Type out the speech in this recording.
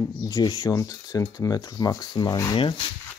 10 cm maksymalnie.